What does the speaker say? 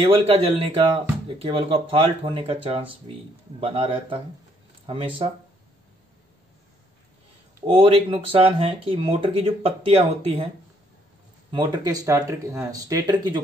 Cable का जलने का, केबल का फॉल्ट होने का चांस भी बना रहता है हमेशा। और एक नुकसान है कि मोटर की जो पत्तियां होती हैं, मोटर के स्टेटर की जो